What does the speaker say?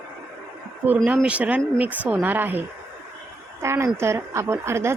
पूर्ण मिश्रण मिक्स होणार आहे. त्यानंतर आपण अर्धा